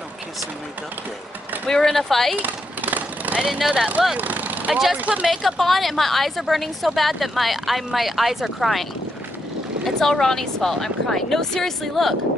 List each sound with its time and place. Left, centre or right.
1.7 s speech: centre
2.4 s vehicle: right
3.4 s speech: centre
4.2 s vehicle: right
5.2 s speech: centre
9.8 s speech: centre